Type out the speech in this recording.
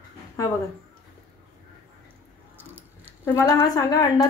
हा बघा, तर मला हा सांगा अंडा.